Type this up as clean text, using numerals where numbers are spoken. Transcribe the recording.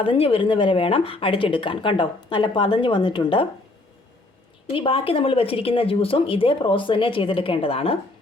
പതഞ്ഞ് വരുന്നവരെ വേണം അടിച്ചെടുക്കാൻ. കണ്ടോ, നല്ല പതഞ്ഞ് വന്നിട്ടുണ്ട്. ഇനി ബാക്കി നമ്മൾ വെച്ചിരിക്കുന്ന ജ്യൂസും ഇതേ പ്രോസസ്സ് തന്നെ ചെയ്തെടുക്കേണ്ടതാണ്.